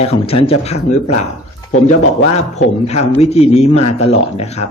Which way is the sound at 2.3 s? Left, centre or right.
Left.